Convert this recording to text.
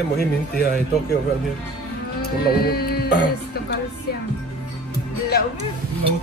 Emaw hi min ti a hei Tokyo vel hi an lo.